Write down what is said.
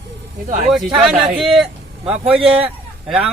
એ તો હાચી ઓછા નથી મફોજે. રામ.